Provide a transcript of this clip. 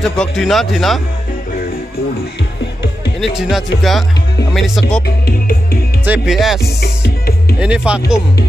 Ada box Dina. Ini Dina juga, mini scope CBS. Ini vakum.